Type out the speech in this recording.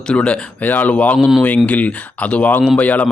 ത്തിലൂടെ ഒരാൾ വാങ്ങുന്നു എങ്കിൽ അത് വാങ്ങുമ്പോൾ അയാളെ.